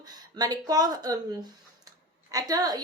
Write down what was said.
মানে একটা।